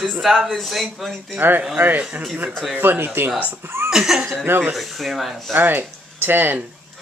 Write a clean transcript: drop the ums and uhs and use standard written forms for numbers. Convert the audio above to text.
Just stop it saying funny things. All right, all right. Keep a clear mind of Funny things. thought. No, keep a clear mind of thought. All right, 10.